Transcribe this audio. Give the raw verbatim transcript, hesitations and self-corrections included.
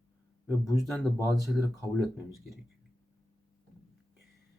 Ve bu yüzden de bazı şeyleri kabul etmemiz gerekiyor.